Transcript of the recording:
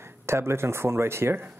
Tablet and phone right here.